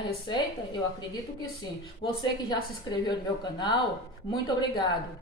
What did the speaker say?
Receita? Eu acredito que sim. Você que já se inscreveu no meu canal, muito obrigado.